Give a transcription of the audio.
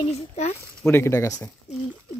ওটা কি ডাক আছে?